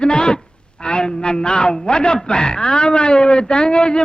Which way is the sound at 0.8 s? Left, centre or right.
Left.